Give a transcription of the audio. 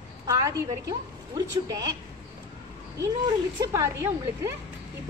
பாதி வரைக்கும் உரிச்சுட்டேன். இன்னொரு மிச்ச பாதியை உங்களுக்கு இப்போ.